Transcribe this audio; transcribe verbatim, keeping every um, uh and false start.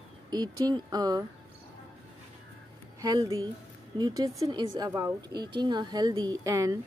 Eating a healthy nutrition is about eating a healthy and.